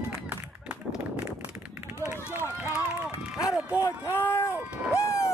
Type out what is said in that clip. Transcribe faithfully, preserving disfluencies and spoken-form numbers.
Good shot, Kyle. Atta boy, Kyle! Woo!